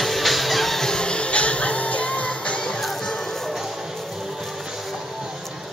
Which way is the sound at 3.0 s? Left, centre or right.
Centre.